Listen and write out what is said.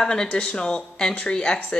Have an additional entry exit.